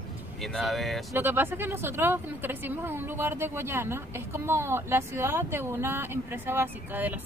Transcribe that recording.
Ni nada de eso. Lo que pasa es que nosotros crecimos en un lugar de Guayana, es como la ciudad de una empresa básica de la